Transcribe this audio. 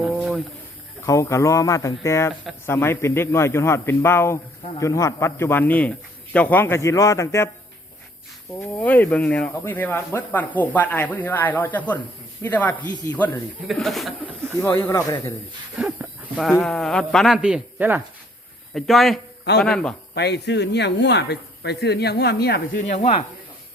ย เขาก็รอมาตั้งแต่สมัยเป็นเด็กน้อยจนฮอดเป็นเบ้าจนฮอดปัจจุบันนี้ เจ้าของก็สิรอตั้งแต่ โอ้ยเบิ่งเนี่ยเนาะ เขาไม่เพว่าเบิดบ้านโคกบ้านไอายไม่เพว่าไอายเราจะคนมีแต่ว่าผีสี่คนเลยนี่ที่บอกยังก็เราไปได้เลย ปาดปานนั่นตีใช่ล่ะไอ้จ้อย เอา ปานนั่นบ่ ไปซื้อเนี่ยงัวไปซื้อเนี่ยงัวเมียไปซื้อเนี่ยงัว